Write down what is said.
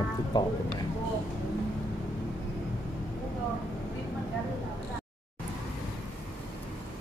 ติดต่อผมนะ